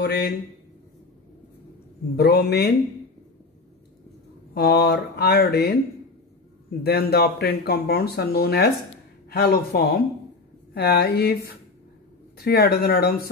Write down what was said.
Chlorine, bromine or iodine, then the obtained compounds are known as haloform. If three hydrogen atoms